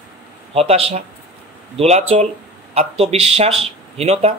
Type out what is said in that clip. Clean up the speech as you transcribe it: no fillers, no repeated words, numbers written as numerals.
হতাশা, দোলাচল, আত্মবিশ্বাসহীনতা।